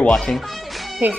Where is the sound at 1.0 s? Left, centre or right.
Right.